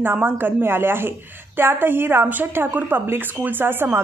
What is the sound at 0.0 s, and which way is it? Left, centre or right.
A woman's voice, right.